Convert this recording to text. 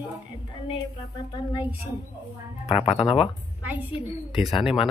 Etane perapatan Laisin. Perapatan apa? Laisin. Desane mana?